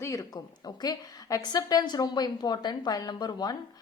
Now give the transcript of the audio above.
இருக்கும். Okay, acceptance ரொம்ப important. File number 1.